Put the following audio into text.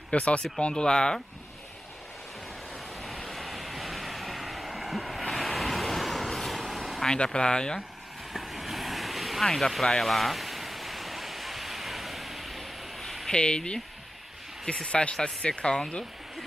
O sol se pondo lá. Ainda a praia. Ainda a praia lá. Hailey, que se está se secando.